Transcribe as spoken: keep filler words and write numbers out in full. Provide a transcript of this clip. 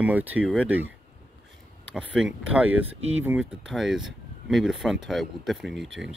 M O T ready. I think tyres, even with the tyres, maybe the front tyre will definitely need changing.